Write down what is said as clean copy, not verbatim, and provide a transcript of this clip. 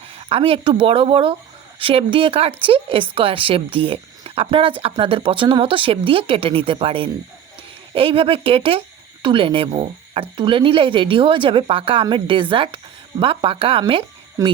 আমি একটু বড় বড় শেপ দিয়ে কাটছি, স্কোয়ার শেপ দিয়ে। আপনারা আপনাদের পছন্দ মতো শেপ দিয়ে কেটে নিতে পারেন। এইভাবে কেটে তুলে নেব। আর তুলে নিলেই রেডি হয়ে যাবে পাকা আমের ডেজার্ট বা পাকা আমের।